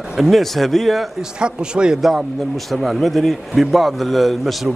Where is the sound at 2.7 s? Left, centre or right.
Centre.